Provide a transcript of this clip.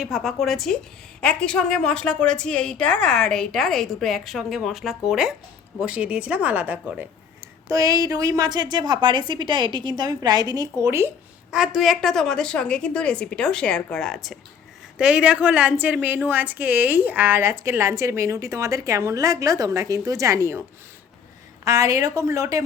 ভাপা করেছি, একই সঙ্গে মশলা করেছি এইটার আর এইটার, এই দুটো একসঙ্গে মশলা করে বসিয়ে দিয়েছিলাম আলাদা করে। তো এই রুই মাছের যে ভাপা রেসিপিটা, এটি কিন্তু আমি প্রায় দিনই করি, আর দুই একটা তোমাদের সঙ্গে কিন্তু রেসিপিটাও শেয়ার করা আছে। তো এই দেখো লাঞ্চের মেনু আজকে এই, আর আজকের লাঞ্চের মেনুটি তোমাদের কেমন লাগলো তোমরা কিন্তু জানিও। আর এরকম লোটে।